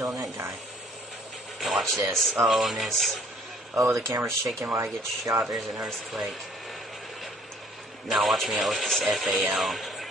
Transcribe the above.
Killing that guy. Watch this. Oh, I miss. Oh, the camera's shaking while I get shot. There's an earthquake. Now watch me out with this FAL.